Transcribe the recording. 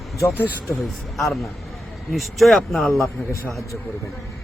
যথেষ্ট হয়েছে, আর না। নিশ্চয় আপনার আল্লাহ আপনাকে সাহায্য করবেন।